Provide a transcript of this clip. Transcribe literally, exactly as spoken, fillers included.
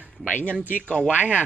Bảy nhánh chiết co quái ha.